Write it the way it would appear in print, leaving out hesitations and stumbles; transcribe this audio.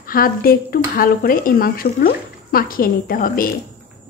হাত দিয়ে একটু ভালো করে এই মাংসগুলো মাখিয়ে নিতে হবে।